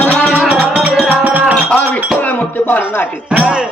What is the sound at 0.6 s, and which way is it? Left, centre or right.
Music, right.